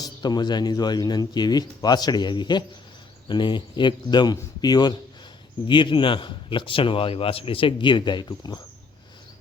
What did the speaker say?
મસ્ત મજાની જો આવી નનકી એવી વાસળી આવી છે અને એકદમ પ્યોર ગીરના લક્ષણવાળી વાસળી છે, ગીર ગાય ટૂંકમાં.